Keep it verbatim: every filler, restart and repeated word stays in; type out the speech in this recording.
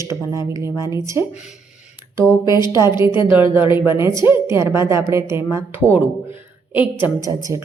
બનાવી લેવાની છે. તો પેસ્ટ આવી રીતે દળદળી બને છે. ત્યારબાદ આપણે તેમાં થોડું એક ચમચા જેટલું.